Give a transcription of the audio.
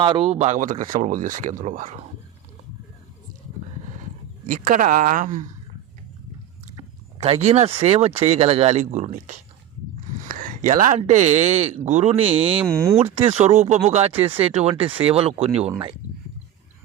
భాగవత కృష్ణ ప్రభు దేశికేంద్రుల వారు. ఇక్కడ తగిన సేవ చేయగలగాలి గురునికి. ఎలా అంటే గురుని మూర్తి స్వరూపముగా చేసేటువంటి సేవలు కొన్ని ఉన్నాయి.